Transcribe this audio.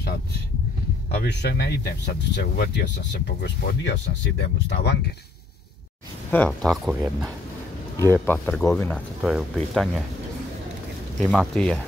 Sad, a više ne idem, sad se uvatio sam se, pogospodio sam se, idem u Stavanger. Evo tako jedna lijepa trgovina, to je u pitanju. Ima ti je.